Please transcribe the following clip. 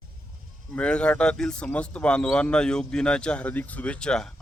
मेळघाटातील समस्त बांधवांना योग दिनाच्या हार्दिक शुभेच्छा.